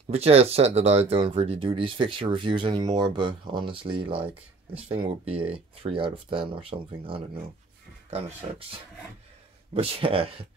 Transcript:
But yeah, it's sad that I don't really do these fixture reviews anymore, but honestly, like, this thing would be a 3 out of 10 or something, I don't know. Kind of sucks. But yeah.